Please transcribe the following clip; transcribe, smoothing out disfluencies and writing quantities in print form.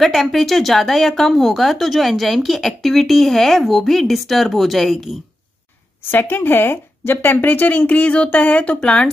अगर टेम्परेचर ज़्यादा या कम होगा तो जो एंजाइम की एक्टिविटी है वो भी डिस्टर्ब हो जाएगी। सेकंड है, जब टेम्परेचर इंक्रीज होता है तो प्लांट